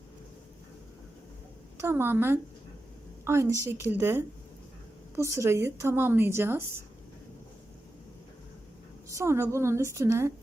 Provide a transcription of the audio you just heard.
Tamamen aynı şekilde bu sırayı tamamlayacağız. Sonra bunun üstüne